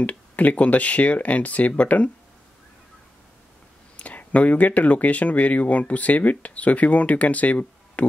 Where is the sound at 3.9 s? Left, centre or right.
Left.